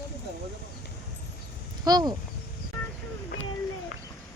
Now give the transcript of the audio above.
हो.